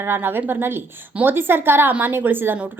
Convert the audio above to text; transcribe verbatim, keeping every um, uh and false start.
ನವೆಂಬರ್ನಲ್ಲಿ ಮೋದಿ ಸರ್ಕಾರ ಅಮಾನ್ಯಗೊಳಿಸಿದ ನೋಟುಗಳ.